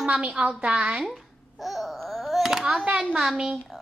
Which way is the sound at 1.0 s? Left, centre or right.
Centre.